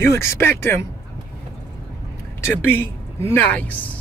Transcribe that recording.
You expect him to be nice.